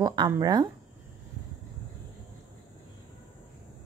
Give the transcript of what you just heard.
আমরা।